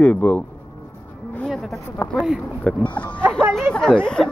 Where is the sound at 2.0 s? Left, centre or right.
Left.